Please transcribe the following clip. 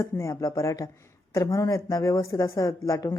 नाही आपला पराठा. तर म्हणून आहेत ना व्यवस्थित असं लाटून.